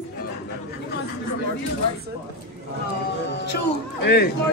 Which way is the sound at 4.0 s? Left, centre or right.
Left.